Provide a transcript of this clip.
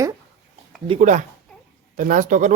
દીકુડા, તો નાસ્તો કરવા.